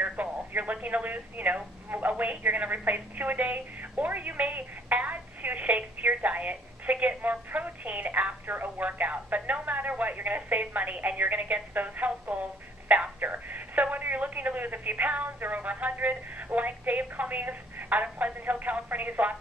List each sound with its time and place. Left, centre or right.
0.0 s speech: right